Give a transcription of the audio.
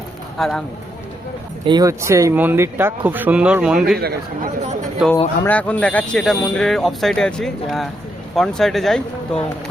আর আমি। এই হচ্ছে এই মন্দিরটা, খুব সুন্দর মন্দির। তো আমরা এখন দেখাচ্ছি, এটা মন্দিরের অফ সাইডে আছি, ফ্রন্ট সাইডে যাই তো।